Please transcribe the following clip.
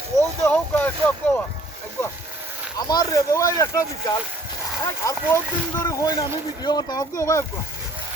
ও দেখো, একটু Água, Água. আমার রেজা ভাইর একটা বিশাল। আর বহুত দিন ধরি কইন আমি ভিডিও করতাম, আগুয়া ভাই, আগুয়া।